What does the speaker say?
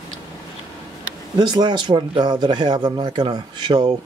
This last one that I have, I'm not going to show.